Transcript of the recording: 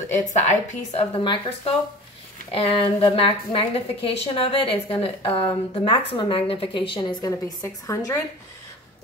It's the eyepiece of the microscope, and the magnification of it is going to, the maximum magnification is going to be 600.